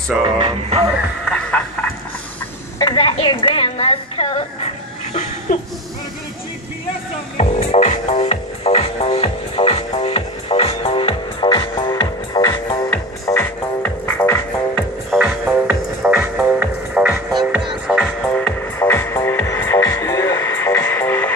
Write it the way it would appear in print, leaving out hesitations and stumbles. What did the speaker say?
Song. Is that your grandma's coat? Better get a GPS on that.